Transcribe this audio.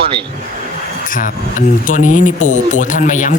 นี่ ครับ อันตัวนี้นี่ปู่ท่านมาย้ำ